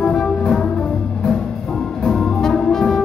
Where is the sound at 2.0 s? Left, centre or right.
Centre.